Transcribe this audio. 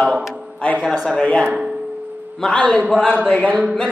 Ay kala sarreeyaan. Macallinku ardaygan.